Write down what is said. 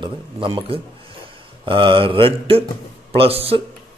നമുക്ക് red plus.